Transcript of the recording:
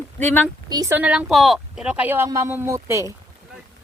5 piso na lang po. Pero kayo ang mamumuti.